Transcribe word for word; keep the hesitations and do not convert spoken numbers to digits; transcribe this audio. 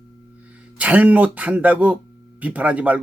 잘못한다고 비판하지 말고.